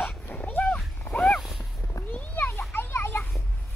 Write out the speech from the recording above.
哎呀呀！哎呀呀！哎呀呀！